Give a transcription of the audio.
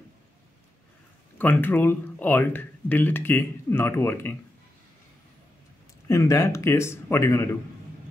Control Alt Delete key not working. In that case, what are you going to do?